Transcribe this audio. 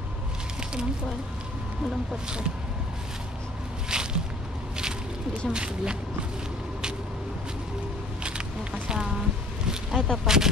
Gusto lang ko, malungkot siya. Hindi siya masigla. Kaya sa, ay, ito pala.